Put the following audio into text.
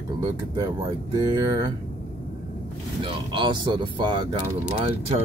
Take a look at that right there. You know, also the 5 gallon laundry detergent.